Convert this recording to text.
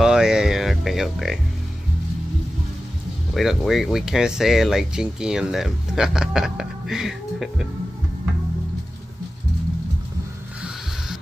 Oh yeah, okay. We can't say it like Chinky and them.